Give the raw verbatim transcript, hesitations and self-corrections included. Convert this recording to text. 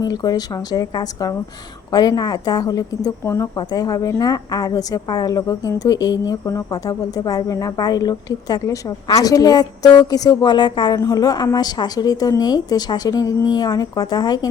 মিল করে সংসারে কাজকর্ম করে না, তাহলে কিন্তু কোনো কথাই হবে না। আর হচ্ছে পাড়ার লোকও কিন্তু এই নিয়ে কোনো কথা বলতে পারবে না। বাড়ির লোক ঠিক থাকলে সব। আসলে এত কিছু বলার কারণ হলো আমার শাশুড়ি তো নেই, তো শাশুড়ি নিয়ে অনেক কথা হয়।